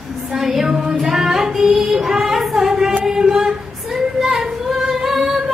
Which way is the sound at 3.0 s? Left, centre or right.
Centre.